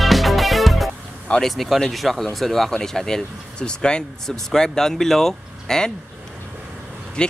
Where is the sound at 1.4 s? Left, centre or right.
Centre.